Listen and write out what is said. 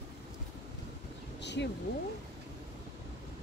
Чего?